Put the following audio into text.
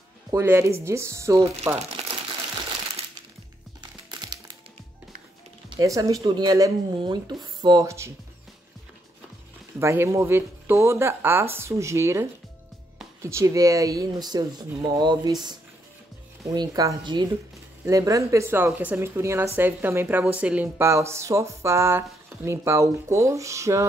Colheres de sopa. Essa misturinha ela é muito forte. Vai remover toda a sujeira que tiver aí nos seus móveis, o encardido. Lembrando, pessoal, que essa misturinha ela serve também para você limpar o sofá, limpar o colchão.